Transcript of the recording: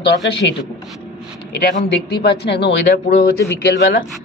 দরকার সেইটুকু। এটা এখন দেখতেই পাচ্ছেন একদম ওয়েদার পুরো হচ্ছে বিকেলবেলা।